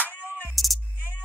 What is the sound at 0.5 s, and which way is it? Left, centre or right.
Music, centre.